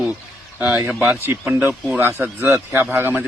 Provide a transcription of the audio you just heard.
ह्या बार्शी, पंढरपूर, असा जत ह्या भागामध्ये.